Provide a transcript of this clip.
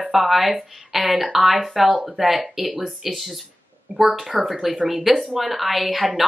5, and I felt that it's just worked perfectly for me. This one I had not